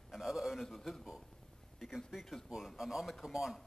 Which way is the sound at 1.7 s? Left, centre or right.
Centre.